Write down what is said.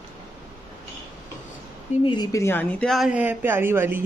ये मेरी बिरयानी तैयार है, प्यारी वाली।